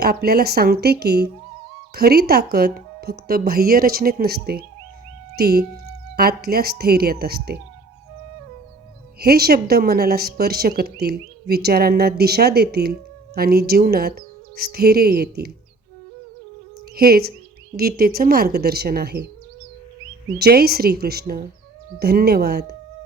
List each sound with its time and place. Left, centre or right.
0.0 s speech: right
9.2 s speech: right
16.9 s speech: right
20.4 s speech: right